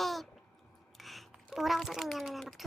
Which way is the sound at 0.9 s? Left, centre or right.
Centre.